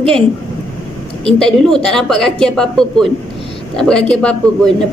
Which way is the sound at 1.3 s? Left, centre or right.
Centre.